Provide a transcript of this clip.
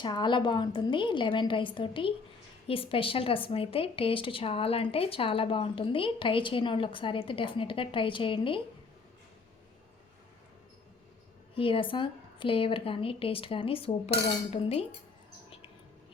చాలా బాగుంటుంది. Lemon rice తోటి ఈ స్పెషల్ రసం అయితే టేస్ట్ చాలా అంటే చాలా బాగుంటుంది. ట్రై చేయని వాళ్ళు ఒకసారి అయితే డెఫినెట్గా ట్రై చేయండి. ఈ రసం ఫ్లేవర్ కానీ టేస్ట్ కానీ సూపర్గా ఉంటుంది.